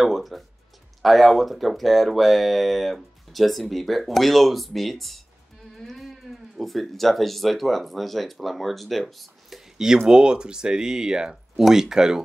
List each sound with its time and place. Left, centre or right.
0.0 s speech: centre